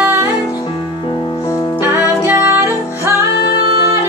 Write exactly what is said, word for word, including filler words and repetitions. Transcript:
I've got a heart.